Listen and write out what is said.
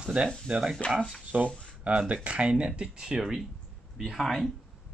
After that, they like to ask, so the kinetic theory behind